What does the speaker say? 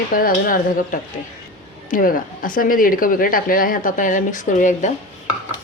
परत अजून अर्धा कप टाकते. हे बघा, असं मी 1.5 कप इकडे टाकलेलं आहे. आता आपण याला मिक्स करूया एकदा.